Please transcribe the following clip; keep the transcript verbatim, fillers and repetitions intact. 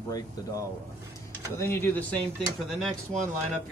Break the dowel rod. So then you do the same thing for the next one. Line up